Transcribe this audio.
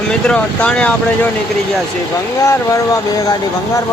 મિત્રો, અત્યારે આપણે જો નીકળી ગયા છીએ ભંગાર ભરવા, બે ગાડી ભંગાર.